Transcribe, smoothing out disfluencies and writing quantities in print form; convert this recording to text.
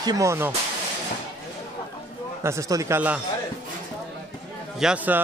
Όχι μόνο. Να είστε όλοι καλά. Γεια σας.